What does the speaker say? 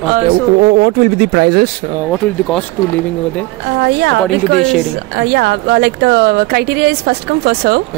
Okay. What will be the prices? What will be the cost to living over there? Yeah, according to the sharing. Yeah, like the criteria is first come first serve.